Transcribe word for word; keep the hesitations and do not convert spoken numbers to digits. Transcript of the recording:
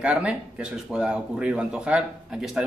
Carne que se les pueda ocurrir o antojar. Aquí estaremos.